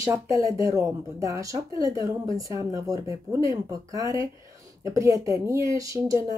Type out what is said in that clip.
Șaptele de romb, da, șaptele de romb înseamnă vorbe bune, împăcare, prietenie și, în general,